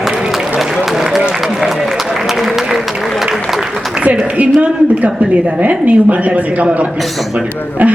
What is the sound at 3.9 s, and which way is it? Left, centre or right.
A woman's voice, right.